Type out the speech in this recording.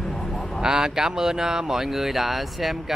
Cảm ơn mọi người đã xem.